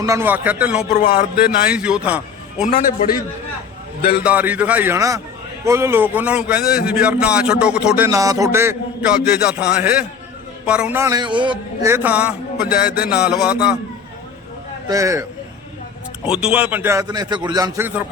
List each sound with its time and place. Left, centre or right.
0.0 s a man's voice: centre
0.9 s speech: left
1.6 s a man's voice: centre
2.6 s speech: left
4.2 s a man's voice: centre
14.8 s a man's voice: centre
16.2 s a man's voice: centre